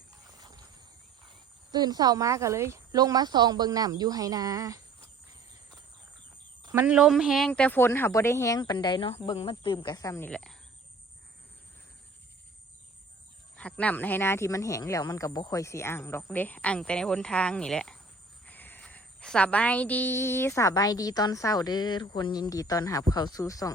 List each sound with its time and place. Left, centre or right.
0.3 s horse: centre
1.7 s speech: centre
6.6 s cricket: centre
6.8 s a woman's voice: centre
13.6 s a woman's voice: centre